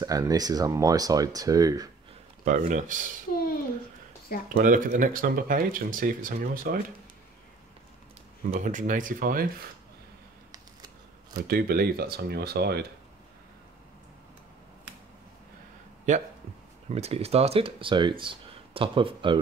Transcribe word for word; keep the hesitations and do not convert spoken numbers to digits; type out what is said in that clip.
And this is on my side too. Bonus. Yay. Do you want to look at the next number page and see if it's on your side? Number hundred and eighty-five. I do believe that's on your side. Yep. Want me to get you started? So it's top of oh.